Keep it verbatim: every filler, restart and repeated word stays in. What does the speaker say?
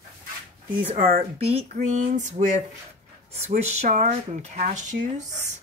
These are beet greens with Swiss chard and cashews.